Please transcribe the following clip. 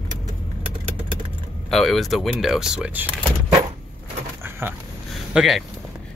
Oh, it was the window switch. Huh. Okay.